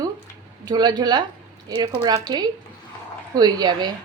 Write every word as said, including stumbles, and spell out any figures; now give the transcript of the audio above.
ঝোলা ঝোলা এরকম রাখলেই হয়ে যাবে।